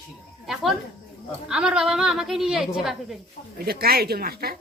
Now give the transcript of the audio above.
এখন আমার বাবা মা আমাকে নিয়ে যাচ্ছে বাপের বাড়ি। এটা কায় এটা মাস্টার?